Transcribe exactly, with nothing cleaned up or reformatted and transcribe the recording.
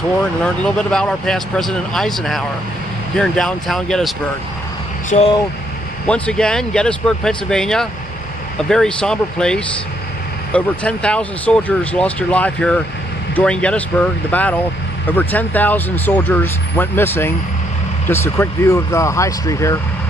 Tour and learned a little bit about our past President Eisenhower here in downtown Gettysburg. So once again, Gettysburg, Pennsylvania, a very somber place. Over ten thousand soldiers lost their life here during Gettysburg, the battle. Over ten thousand soldiers went missing. Just a quick view of the High Street here.